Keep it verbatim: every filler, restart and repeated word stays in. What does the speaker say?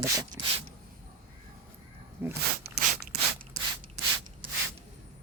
കൊടുക്കാം.